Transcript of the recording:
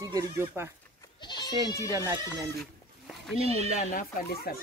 Geri joppa. Senti da na kiɲandi. I ni mulla na falle sappe.